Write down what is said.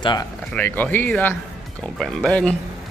Está recogida, como pueden ver.